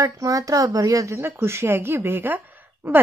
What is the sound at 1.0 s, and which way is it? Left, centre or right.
Speech, right.